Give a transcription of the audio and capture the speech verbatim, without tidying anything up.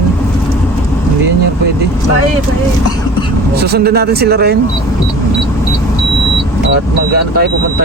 Hindi yan yan pwede. Bae, bae. Susundan natin sila rin. At mag-ano tayo pupunta.